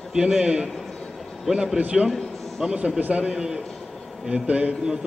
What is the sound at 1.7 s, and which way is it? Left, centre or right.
Speech, right.